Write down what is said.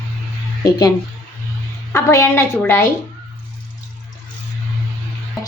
You can. അപ്പോൾ എണ്ണ ചൂടായി.